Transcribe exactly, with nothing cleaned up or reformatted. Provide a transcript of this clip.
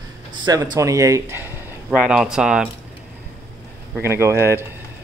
seven twenty-eight, right on time. We're gonna go ahead.